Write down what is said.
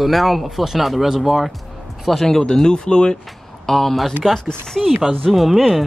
So now I'm flushing out the reservoir, flushing it with the new fluid. As you guys can see, if I zoom in,